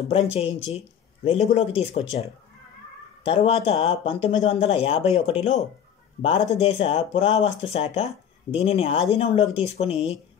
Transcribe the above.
శుభ్రం చేయించి వెలుగులోకి తీసుకొచ్చారు. తరువాత 1951లో భారతదేశ పురావస్తు శాఖ దీనిని ఆధీనంలోకి తీసుకొని.